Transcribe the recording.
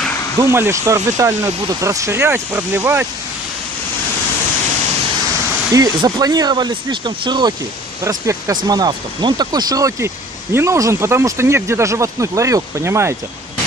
Думали, что орбитальную будут расширять, продлевать. И запланировали слишком широкий проспект Космонавтов. Но он такой широкий не нужен, потому что негде даже воткнуть ларек, понимаете?